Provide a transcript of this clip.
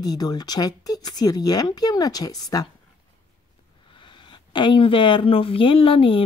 Di dolcetti si riempie una cesta. È inverno, vien la neve.